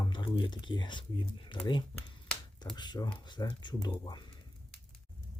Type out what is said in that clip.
Дарує такі свої дари. Так що все чудово.